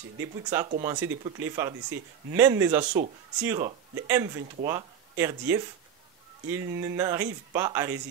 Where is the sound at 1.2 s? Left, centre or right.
Centre.